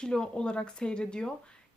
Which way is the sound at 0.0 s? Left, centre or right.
Centre.